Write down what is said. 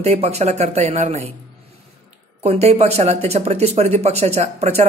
कोणत्याही पक्षाला करता येणार नाही. कोणत्याही पक्षाला त्याच्या प्रतिस्पर्धी पक्षाच्या प्रचार.